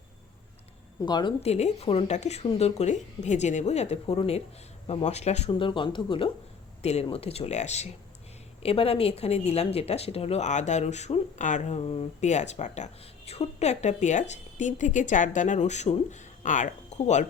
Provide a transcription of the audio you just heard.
গরম তেলে ফোড়নটাকে সুন্দর করে ভেজে নেব, যাতে ফোড়নের বা মশলার সুন্দর গন্ধগুলো তেলের মধ্যে চলে আসে। এবার আমি এখানে দিলাম যেটা, সেটা হলো আদা রসুন আর পেঁয়াজ বাটা। ছোট্ট একটা পেঁয়াজ, 3 থেকে 4 দানা রসুন আর খুব অল্প।